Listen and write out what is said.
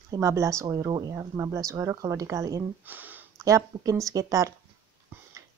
15 euro ya, 15 euro kalau dikaliin ya mungkin sekitar.